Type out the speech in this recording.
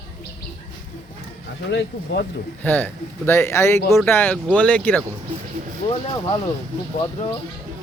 আসলে খুব ভদ্র। হ্যাঁ, এই গরুটা গোলে কিরকম? বলেও ভালো, খুব ভদ্র।